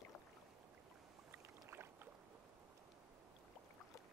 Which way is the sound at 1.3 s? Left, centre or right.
Right.